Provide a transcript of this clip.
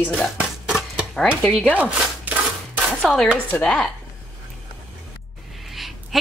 Seasoned up. All right, there you go. That's all there is to that. Hey.